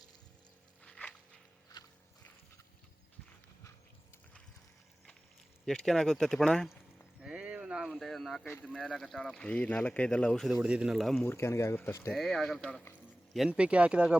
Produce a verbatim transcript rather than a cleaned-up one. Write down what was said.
ಎಷ್ಟು ಕ್ಯಾನ್ ಆಗುತ್ತೆ ತಿಪ್ಪಣ? ಏ, ನಾ ಒಂದು ನಾಲ್ಕೈದು ಮೇಲೆ ಆಗತ್ತಾಳ. ಈ ನಾಲ್ಕೈದೆಲ್ಲ ಔಷಧಿ ಹೊಡೆದಿದ್ದೀನಲ್ಲ, ಮೂರು ಕ್ಯಾನ್ಗೆ ಆಗುತ್ತಷ್ಟೇ. ಏ, ಆಗಲ್ಲ ತಾಳ. N P K ಹಾಕಿದಾಗ.